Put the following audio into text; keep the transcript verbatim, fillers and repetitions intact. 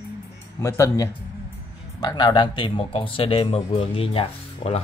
Mới tinh nha. Bác nào đang tìm một con xê đê mà vừa nghe nhạc gọi là.